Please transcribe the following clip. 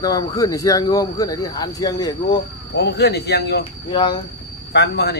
แต่ว่าเมื่อคืนนี่เสียงอยู่เมื่อคืนอธิษฐานเสียงเลขอยู่ โอ้เมื่อคืนนี่เสียงอยู่ เสียง ฟันบ่ฮะ?